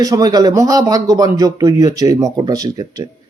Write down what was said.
সময়কালে মহাভাগ্যবান যোগ তৈরি হচ্ছে এই মকর রাশির ক্ষেত্রে।